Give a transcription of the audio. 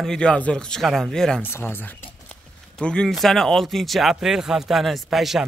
Video obzor qilib chiqaramiz, beramiz hozir. Bugungi sana 6-aprel, haftani payshanba.